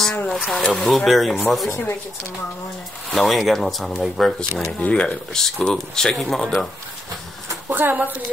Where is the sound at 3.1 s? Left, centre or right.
Centre.